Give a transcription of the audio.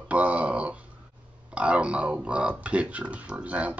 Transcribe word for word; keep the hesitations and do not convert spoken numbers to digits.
Uh, I don't know, uh, pictures, for example.